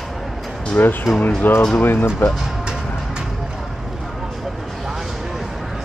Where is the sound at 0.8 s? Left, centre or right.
Left.